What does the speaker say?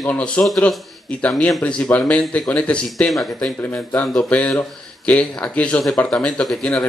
Con nosotros y también principalmente con este sistema que está implementando Pedro, que es aquellos departamentos que tienen.